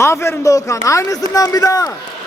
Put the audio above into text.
Aferin Doğukan. Aynısından bir daha.